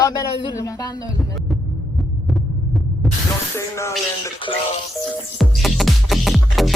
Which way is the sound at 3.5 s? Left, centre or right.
Centre.